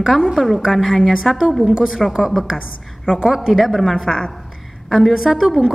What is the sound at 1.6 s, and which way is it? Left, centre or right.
Speech, centre.